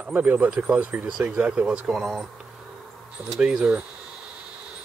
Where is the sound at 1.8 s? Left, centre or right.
Centre.